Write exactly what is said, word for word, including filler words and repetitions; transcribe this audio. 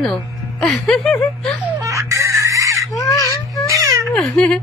No.